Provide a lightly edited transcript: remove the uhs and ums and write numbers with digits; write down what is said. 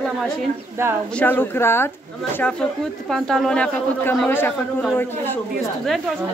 La mașini, da, și a lucrat și a făcut pantaloni, a făcut cămăși, a făcut rochii.